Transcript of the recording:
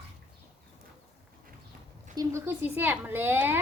ชิมก็คือสีแซ่บมาแล้